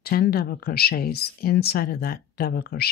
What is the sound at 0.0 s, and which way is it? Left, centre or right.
Speech, left.